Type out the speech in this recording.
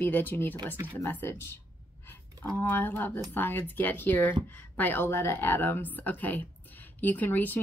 Be that you need to listen to the message. Oh, I love this song. It's Get Here by Oleta Adams. Okay. You can reach me.